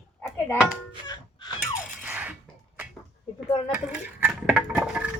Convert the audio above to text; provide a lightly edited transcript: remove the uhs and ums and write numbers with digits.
একে ডাক একটু করো না তুমি।